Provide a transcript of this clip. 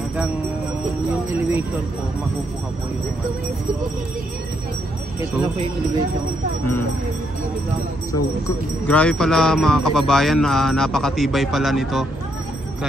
Hanggang yung elevation po, makukuha po yung ano. Ito na po yung elevation. So, grabe pala mga kababayan, na napakatibay pala nito.